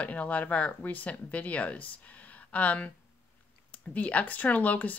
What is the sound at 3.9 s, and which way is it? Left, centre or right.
Speech, left.